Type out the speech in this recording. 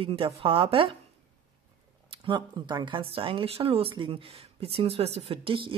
Wegen der Farbe. Ja, und dann kannst du eigentlich schon loslegen, beziehungsweise für dich.